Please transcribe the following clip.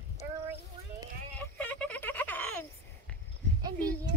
And I'm like, and